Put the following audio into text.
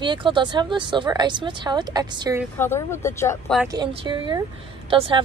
Vehicle does have the silver ice metallic exterior color with the jet black interior. Does have